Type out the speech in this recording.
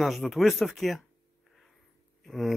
Нас ждут выставки.